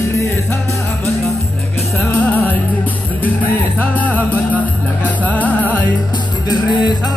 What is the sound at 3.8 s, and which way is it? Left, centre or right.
Music, left.